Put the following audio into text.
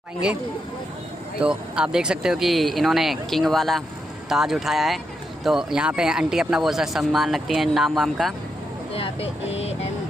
आएंगे। तो आप देख सकते हो कि इन्होंने किंग वाला ताज उठाया है। तो यहाँ पे आंटी अपना वो सम्मान रखती हैं नाम वाम का। तो यहाँ पे AM।